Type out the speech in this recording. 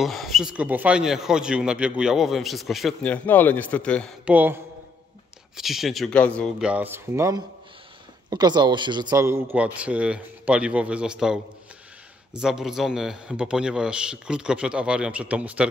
Wszystko było fajnie, chodził na biegu jałowym, wszystko świetnie, no ale niestety po wciśnięciu gazu gasł nam. Okazało się, że cały układ paliwowy został zabrudzony, bo ponieważ krótko przed awarią, przed tą usterką,